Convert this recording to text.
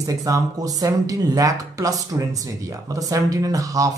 इस एग्जाम को 17 lakh plus students ने दिया, मतलब 17.5